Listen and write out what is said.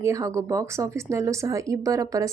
ಹಾಗೂ ಬಾಕ್ಸ್ ಆಫೀಸ್ನಲ್ಲೂ ಸಹ ಇಬ್ಬರ.